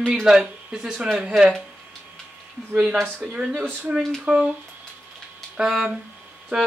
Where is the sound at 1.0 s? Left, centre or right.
Right.